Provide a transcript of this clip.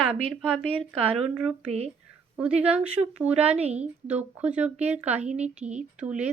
আবির্ভাবের কারণরূপে অধিকাংশ পুরাণেই দক্ষযজ্ঞের কাহিনীটি তুলে।